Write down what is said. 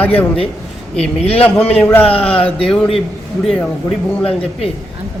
అలాగే ఉంది. ఈ మిగిలిన భూమిని కూడా దేవుడి గుడి భూములు అని చెప్పి.